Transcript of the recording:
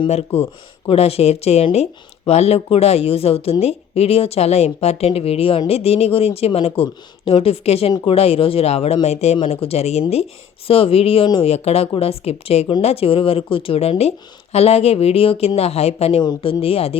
మెంబర్కు కూడా షేర్ చేయండి, వాళ్ళకు కూడా యూజ్ అవుతుంది. వీడియో చాలా ఇంపార్టెంట్ వీడియో అండి. దీని గురించి మనకు నోటిఫికేషన్ కూడా ఈరోజు రావడం అయితే మనకు జరిగింది. సో వీడియోను ఎక్కడా కూడా స్కిప్ చేయకుండా చివరి వరకు చూడండి. అలాగే వీడియో కింద హైప్ అని ఉంటుంది, అది.